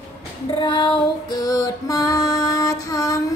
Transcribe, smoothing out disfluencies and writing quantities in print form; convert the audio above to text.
เราเกิดมาทั้ง